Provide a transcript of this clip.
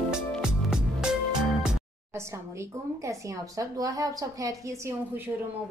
अस्सलाम वालेकुम, कैसे हैं आप सब? दुआ है आप सब खैरियत से हों, खुश हो।